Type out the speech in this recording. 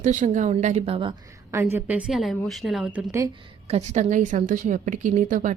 సంతోషంగా ఉండాలి బావా అని చెప్పేసి అలా ఎమోషనల్ అవుతుంటే, ఖచ్చితంగా ఈ సంతోషం ఎప్పటికీ నీతో పాటు.